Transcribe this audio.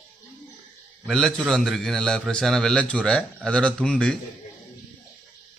வெள்ளைச்சூரை வந்திருக்கு, நல்லா ஃப்ரெஷ்ஷான வெள்ளைச்சூரை, அதோட துண்டு.